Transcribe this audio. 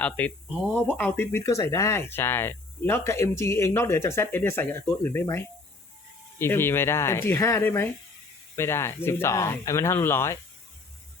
Altis อ๋อพวก Altis Vitz ก็ใส่ได้ ใช่ แล้วกับ MG เองนอกเหนือจาก ZS เนี่ยใส่กับตัวอื่นได้ไหม EP ไม่ได้ MG5 ได้ไหม ไม่ได้ ไม่ได้ 12ไอ้มัน500